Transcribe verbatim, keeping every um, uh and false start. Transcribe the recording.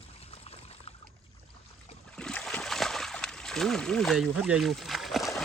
โอ้โหใหญ่อยู่ครับใหญ่อยู่